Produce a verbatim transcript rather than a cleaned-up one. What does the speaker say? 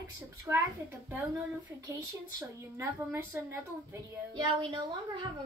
Subscribe, hit the bell notification so you never miss another video. Yeah, we no longer have a